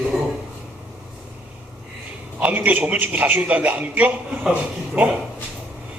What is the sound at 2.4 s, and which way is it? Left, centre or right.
A man's voice, right.